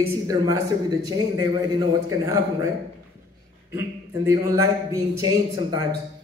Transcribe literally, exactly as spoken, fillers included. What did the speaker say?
See their master with a chain, they already know what's gonna happen, right? And they don't like being chained sometimes.